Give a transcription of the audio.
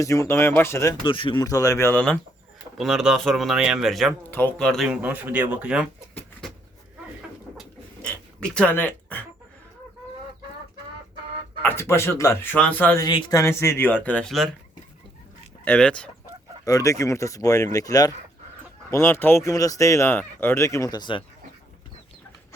Yumurtlamaya başladı. Dur şu yumurtaları bir alalım. Bunları daha sonra bunlara yem vereceğim. Tavuklar da yumurtlamış mı diye bakacağım. Bir tane artık başladılar. Şu an sadece iki tanesi ediyor arkadaşlar. Evet. Ördek yumurtası bu elimdekiler. Bunlar tavuk yumurtası değil ha. Ördek yumurtası.